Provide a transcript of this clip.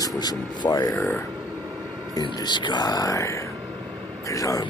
For some fire in the sky. 'Cause I'm